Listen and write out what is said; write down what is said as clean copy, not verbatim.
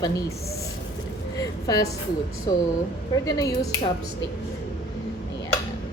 Japanese fast food. So, we're gonna use chopstick. Ayan.